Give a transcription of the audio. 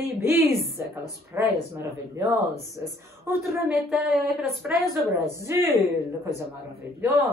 Ibiza, aquelas praias maravilhosas. Outra metade vai para as praias do Brasil, coisa maravilhosa.